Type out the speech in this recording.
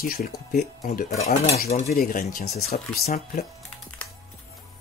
Je vais le couper en deux. Alors avant, je vais enlever les graines, tiens, ça sera plus simple.